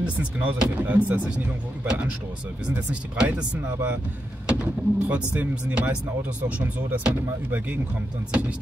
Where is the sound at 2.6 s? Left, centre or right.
Centre.